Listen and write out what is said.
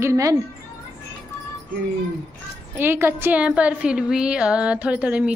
Gillman ये कच्चे हैं पर फिर भी थोड़े थोड़े।